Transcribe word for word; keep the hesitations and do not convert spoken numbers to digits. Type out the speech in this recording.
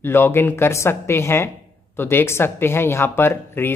Login कर सकते हैं। तो देख सकते हैं यहाँ पर।